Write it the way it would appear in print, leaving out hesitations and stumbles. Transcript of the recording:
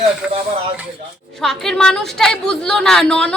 শখের মানুষটাই বুঝলো না।